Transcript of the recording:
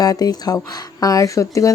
তাড়াতাড়ি খাও। আর সত্যি কথা।